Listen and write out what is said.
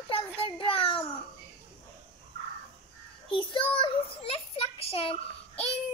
Of the drum. He saw his reflection in